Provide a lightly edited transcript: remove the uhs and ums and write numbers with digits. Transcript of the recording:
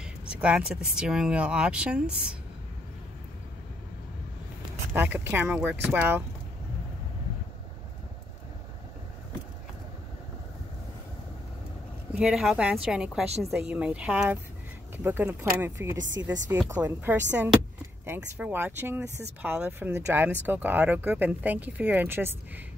Just a glance at the steering wheel options. Backup camera works well. I'm here to help answer any questions that you might have. You can book an appointment for you to see this vehicle in person. Thanks for watching. This is Paula from the Drive Muskoka Auto Group, and thank you for your interest.